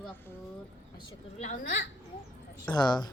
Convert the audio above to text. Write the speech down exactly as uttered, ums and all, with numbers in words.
आपण असे करू लाव ना. हां.